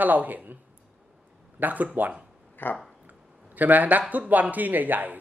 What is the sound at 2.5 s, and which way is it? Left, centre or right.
Speech, left.